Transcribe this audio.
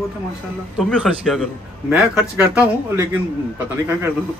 बहुत है माशाल्लाह। तुम भी खर्च किया करो। मैं खर्च करता हूँ लेकिन पता नहीं कहाँ कर दूँ।